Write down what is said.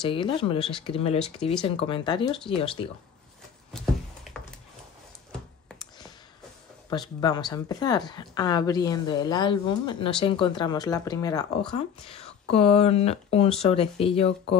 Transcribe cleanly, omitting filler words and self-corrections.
Conseguirlas, me lo escribís en comentarios y os digo. Pues vamos a empezar. Abriendo el álbum nos encontramos la primera hoja con un sobrecillo.